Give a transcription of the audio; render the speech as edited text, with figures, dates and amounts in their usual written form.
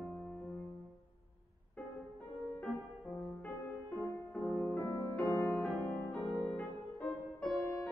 (no speech)